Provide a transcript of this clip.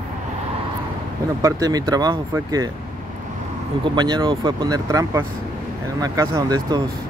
Bueno, parte de mi trabajo fue que un compañero fue a poner trampas en una casa donde estos